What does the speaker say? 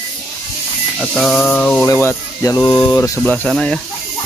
Atau lewat jalur sebelah sana ya.